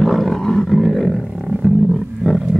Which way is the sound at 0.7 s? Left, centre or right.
Centre.